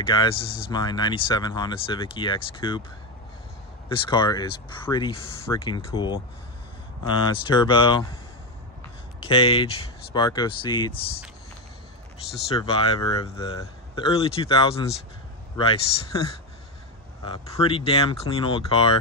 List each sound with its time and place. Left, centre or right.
0.0 s speech: centre
3.9 s speech: centre
9.2 s speech: centre
12.4 s speech: centre
17.2 s speech: centre